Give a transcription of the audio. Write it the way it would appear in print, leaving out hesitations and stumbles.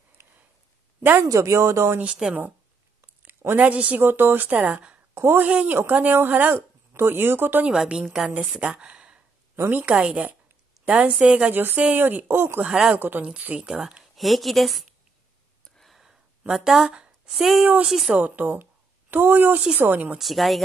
男女平等にしても、同じ仕事をしたら公平にお金を払うということには敏感ですが、飲み会で男性が女性より多く払うことについては平気です。また、西洋思想と東洋思想にも違いが